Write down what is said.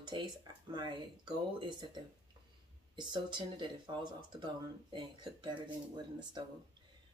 Taste. My goal is that it's so tender that it falls off the bone and cooked better than it would in the stove.